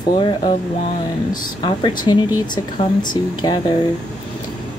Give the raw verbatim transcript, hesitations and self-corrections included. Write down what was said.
Four of Wands, opportunity to come together.